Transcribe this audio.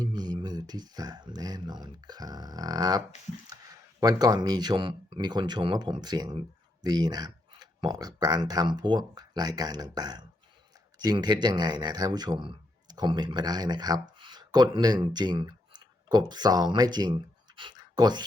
มีมือที่สามแน่นอนครับ วันก่อนมีคนชมว่าผมเสียงดีนะครับ เหมาะกับการทำพวกรายการต่างๆ จริงเท็จยังไงนะท่านผู้ชมคอมเมนต์มาได้นะครับ กด1จริง กด2ไม่จริง กด